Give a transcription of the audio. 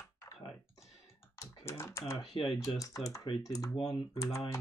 Hi. Okay, here I just created one line.